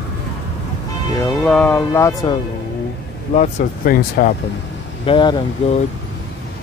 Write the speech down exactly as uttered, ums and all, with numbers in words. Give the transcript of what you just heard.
Yeah, lots of lots of things happen, bad and good.